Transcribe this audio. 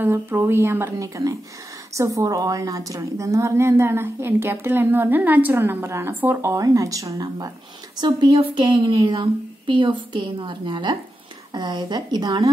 Prove ചെയ്യാൻ പറഞ്ഞേക്കുന്നത്. So for all natural, ഇതെന്ന് പറഞ്ഞാൽ എന്താണ്? N capital N എന്ന് പറഞ്ഞാൽ നാച്ചുറൽ നമ്പറാണ്. For all natural number. So P of k എങ്ങനെ എഴുതാം? P of K എന്ന് പറഞ്ഞാൽ, അതായത് ഇതാണ്.